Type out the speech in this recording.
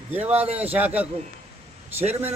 దేవాదాయ శాఖకు చైర్మన్.